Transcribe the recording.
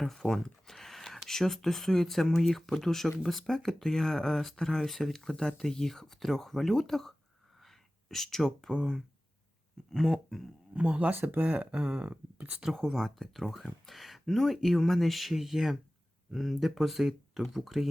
Марафон. Що стосується моїх подушок безпеки, то я стараюся відкладати їх в трьох валютах, щоб могла себе підстрахувати трохи. Ну і у мене ще є депозит в Україні.